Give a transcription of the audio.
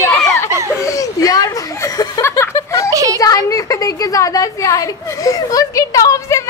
यार जानवी को देख के ज्यादा हंसी आ रही, उसकी टॉप से।